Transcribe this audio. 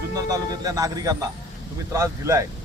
जुन्नर तालुक्यातल्या नागरिकांना तुम्ही त्रास दिलाय.